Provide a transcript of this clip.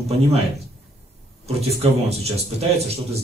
Понимает, против кого он сейчас пытается что-то.